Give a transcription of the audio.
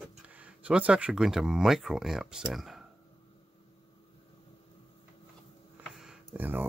So let's actually go into microamps then. And I'll